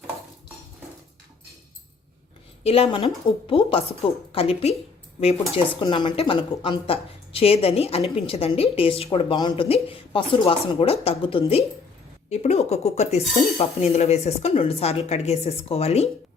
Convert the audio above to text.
ఇలా మనం ఉప్పు పసుపు కలిపి వేపుడు చేసుకున్నామంటే మనకు అంత చేదని అనిపించదండి, టేస్ట్ కూడా బాగుంటుంది, పసురు వాసన కూడా తగ్గుతుంది. ఇప్పుడు ఒక కుక్కర్ తీసుకొని పప్పుని ఇందులో వేసేసుకొని 2 సార్లు కడిగేసేసుకోవాలి.